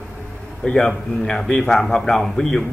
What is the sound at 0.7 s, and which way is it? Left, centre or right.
A man's voice, centre.